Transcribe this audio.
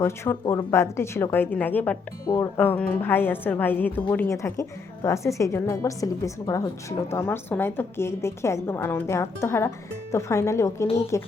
বছর ওর বার্থডে ছিল কয়েকদিন আগে, বাট ওর ভাই আসে, ওর ভাই যেহেতু বোর্ডিংয়ে থাকে তো আসে, সেই জন্য একবার সেলিব্রেশন করা হচ্ছিলো। তো আমার সোনাই তো কেক দেখে একদম আনন্দে আত্মহারা। তো ফাইনালি ওকে নিয়ে কেক।